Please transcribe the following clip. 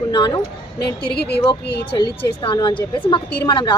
ఉన్నాను, నేను తిరిగి వివోకి చెల్లించేస్తాను అని చెప్పేసి మాకు తీర్మానం.